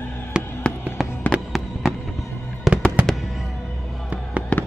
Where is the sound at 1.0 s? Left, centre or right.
Centre.